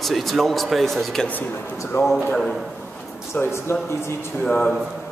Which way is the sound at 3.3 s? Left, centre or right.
Left.